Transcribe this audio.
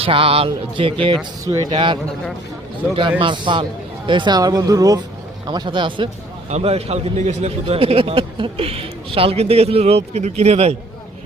শাল, jacket, sweater, মারফাল। এসে আমার বন্ধু রোপ আমার সাথে আছে। আমরা শাল কিনতে গেছিলাম কোথায়? শাল কিনতে গেছিল রোপ, কিন্তু কিনে নাই।